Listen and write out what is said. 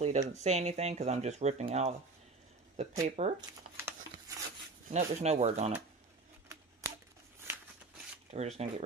It doesn't say anything because I'm just ripping out the paper. Nope, there's no words on it. So we're just going to get